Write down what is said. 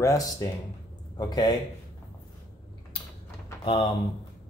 Resting, okay?